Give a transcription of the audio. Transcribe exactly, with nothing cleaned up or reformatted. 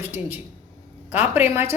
गोष्टींची. का प्रेमाच्या?